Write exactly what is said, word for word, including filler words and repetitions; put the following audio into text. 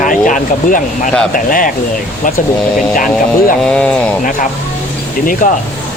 ช้จานกระเบื้องมา ครับ ตั้งแต่แรกเลย วัสดุจะเป็นจานกระเบื้อง อ๋อ นะครับ ทีนี้ก็